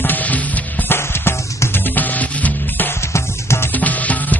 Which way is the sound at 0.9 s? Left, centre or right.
Left.